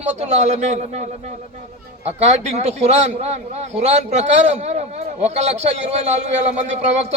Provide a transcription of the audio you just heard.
రహమతుల్ ఆలమీన్. According to Quran, Quran ప్రకారం 1,24,000 మంది ప్రవక్తలు.